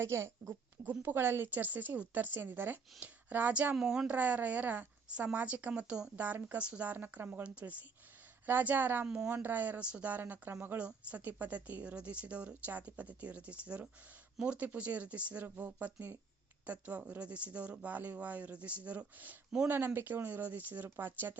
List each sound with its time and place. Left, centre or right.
0.0 s speech: right
0.9 s a woman's voice: right
3.8 s speech: centre
4.1 s a woman's voice: right
9.0 s speech: centre
9.3 s a woman's voice: right
10.8 s a woman's voice: centre